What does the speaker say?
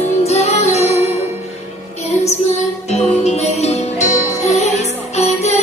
Down is my only place I.